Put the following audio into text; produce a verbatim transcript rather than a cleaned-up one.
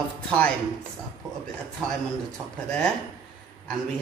Of thyme. So I put a bit of thyme on the top of there, and we